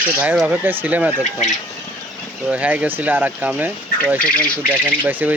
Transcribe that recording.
সে ভাইয়ের অপেক্ষায় ছিলাম এতক্ষণ, তো হ্যাঁ গেছিল আর এক কামে। তো এসে কিন্তু দেখেন বেশি।